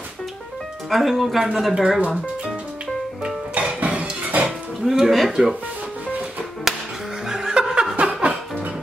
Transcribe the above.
I think we'll got another berry one. Yeah, me too.